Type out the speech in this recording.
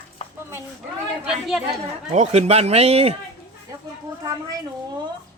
บ่แม่นเวียนเทียนเลย โอ้ขึ้นบ้านไหม เดี๋ยวคุณครูทำให้หนู